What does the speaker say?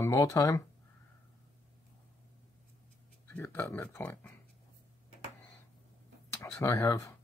One more time to get that midpoint. So now I have